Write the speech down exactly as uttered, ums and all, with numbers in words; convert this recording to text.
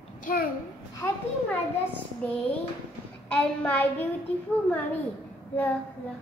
Can. Happy Mother's Day and my beautiful mommy. Love, love.